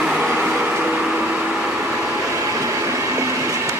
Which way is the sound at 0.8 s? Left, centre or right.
Centre.